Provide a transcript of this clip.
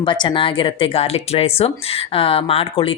ತುಂಬ ಚೆನ್ನಾಗಿರುತ್ತೆ garlic rice, ಮಾಡ್ಕೊಳ್ಳಿ.